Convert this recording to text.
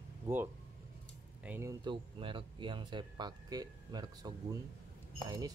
Gold. Nah, ini untuk merek yang saya pakai, merek Shogun. Nah, ini.